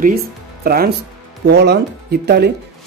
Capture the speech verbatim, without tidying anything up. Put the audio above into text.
Greece, France, Poland, Italy.